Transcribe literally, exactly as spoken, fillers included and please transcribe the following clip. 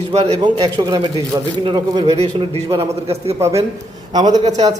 বার এবং একশো গ্রামের ডিশ বার, বিভিন্ন রকমের ভেরিয়েশনের ডিশ বার আমাদের কাছ থেকে পাবেন। আমাদের কাছে আছে।